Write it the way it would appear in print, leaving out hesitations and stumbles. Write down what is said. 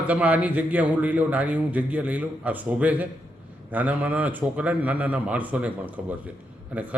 તમે આની જગ્યા હું લઈ લઉં, નાની હું જગ્યા લઈ લઉં, આ શોભે છે? નાનામાં નાના છોકરાને, નાના નાના માણસોને પણ ખબર છે. અને.